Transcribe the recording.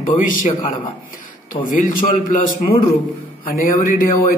ભવિષ્યકાળમાં. તો will shall plus મૂળરૂપ અને every day હોય.